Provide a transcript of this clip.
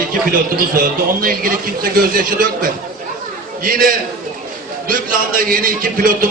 İki pilotumuz öldü. Onunla ilgili kimse gözyaşı dökmedi. Yine Lübnan'da yeni iki pilotumuz